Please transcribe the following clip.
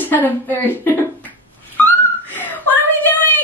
Had a very. What are we doing?